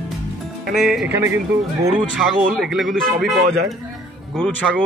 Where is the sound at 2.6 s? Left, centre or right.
Centre.